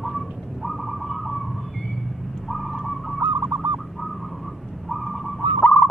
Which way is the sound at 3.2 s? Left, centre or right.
Right.